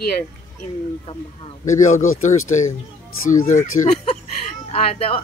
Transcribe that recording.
Here in Cambajao. Maybe I'll go Thursday and see you there too.